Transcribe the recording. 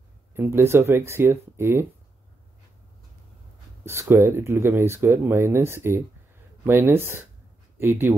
In place of x here, a square, it will become a square minus a minus 81.